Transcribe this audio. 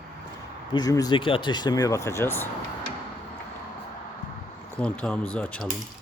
Bujimizdeki ateşlemeye bakacağız. Kontağımızı açalım.